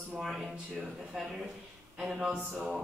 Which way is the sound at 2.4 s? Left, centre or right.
Right.